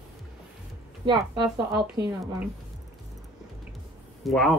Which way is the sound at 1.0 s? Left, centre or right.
Centre.